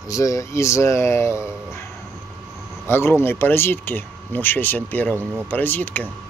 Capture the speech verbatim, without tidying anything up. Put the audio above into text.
Из-за огромной паразитки, ноль шесть ампера у него паразитка.